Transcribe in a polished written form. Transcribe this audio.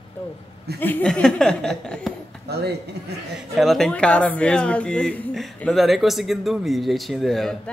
Tô. Falei. Ela tem cara mesmo que não tá nem conseguindo dormir, o jeitinho dela.